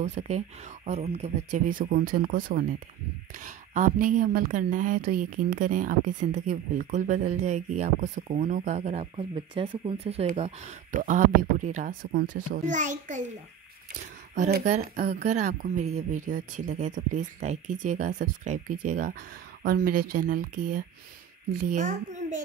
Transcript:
सके और उनके बच्चे भी सुकून से उनको सोने दें। आपने ये अमल करना है तो यकीन करें आपकी ज़िंदगी बिल्कुल बदल जाएगी, आपको सुकून होगा। अगर आपका बच्चा सुकून से सोएगा तो आप भी पूरी रात सुकून से सो। लाइक कर लो। और अगर आपको मेरी ये वीडियो अच्छी लगे तो प्लीज़ लाइक कीजिएगा, सब्सक्राइब कीजिएगा और मेरे चैनल के लिए।